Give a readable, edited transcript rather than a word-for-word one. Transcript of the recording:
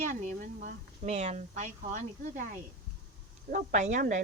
ยนนี่มันบ่ แม่น ไปขอนี่คือได้ เราไปยามใด